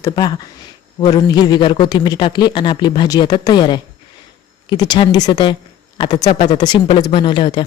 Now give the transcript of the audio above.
तर पहा, वरून हिरवीगार कोथिंबीर टाकली आणि आपली भाजी आता तयार आहे. किती छान दिसत आहे. आता चपात्या तर सिंपलच बनवल्या होत्या.